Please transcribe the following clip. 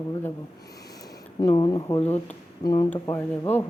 দেবো। নুন, হলুদ, নুনটা পরে দেবো।